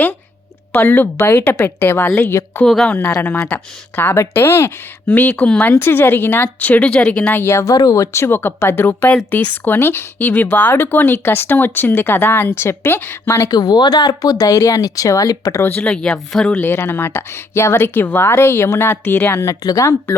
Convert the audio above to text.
పళ్ళు బయట పెట్టే వాళ్ళే ఎక్కువగా ఉన్నారనమాట. కాబట్టే మీకు మంచి జరిగినా చెడు జరిగినా ఎవరు వచ్చి ఒక 10 రూపాయలు తీసుకొని ఇవి వాడుకొని కష్టం వచ్చింది కదా అని చెప్పి మనకి ఓదార్పు ధైర్యాన్ని ఇచ్చేవాళ్ళు ఇప్పటి రోజుల్లో ఎవ్వరూ లేరనమాట. ఎవరికి వారే యమునా తీరే అన్నట్లుగా.